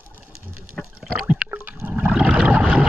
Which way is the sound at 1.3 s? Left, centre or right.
Right.